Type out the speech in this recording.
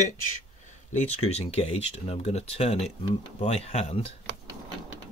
Lead screw's engaged, and I'm going to turn it by hand.